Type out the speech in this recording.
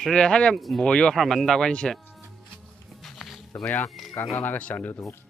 是的，它的木有哈蛮大关系。怎么样？刚刚那个小牛犊。